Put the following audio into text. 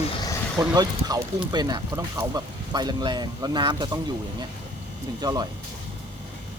คนเขาเผากุ้งเป็นอ่ะเขาต้องเผาแบบไฟแรงๆ แล้วน้ำจะต้องอยู่อย่างเงี้ยถึงจะอร่อย